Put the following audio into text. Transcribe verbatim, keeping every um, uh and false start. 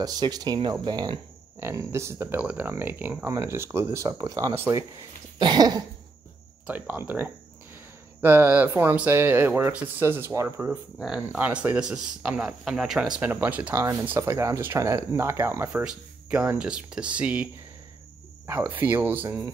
A sixteen mil band, and this is the billet that I'm making. I'm gonna just glue this up with, honestly, Titebond three. The forums say it works. It says it's waterproof, and honestly, this is, I'm not, I'm not trying to spend a bunch of time and stuff like that. I'm just trying to knock out my first gun just to see how it feels and